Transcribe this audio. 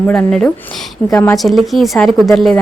అన్నాడు. ఇంకా మా చెల్లికి ఈసారి కుదరలేదు.